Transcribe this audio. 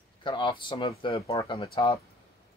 Cut off some of the bark on the top.